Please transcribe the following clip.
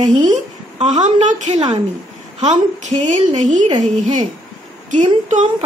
नहीं, अहम न खेलामि, हम खेल नहीं रहे हैं। किम त्वं।